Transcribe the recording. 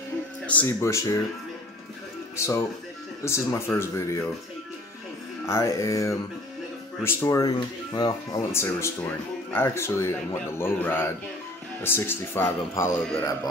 Cbush here. So, this is my first video. I am restoring, well, I wouldn't say restoring. I actually am wanting to low ride a 65 Impala that I bought.